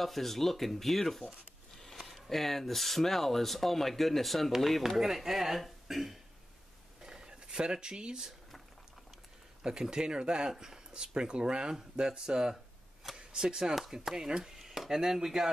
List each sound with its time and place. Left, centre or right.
0.0 s speech: centre
7.0 s a sound: centre
9.6 s speech: centre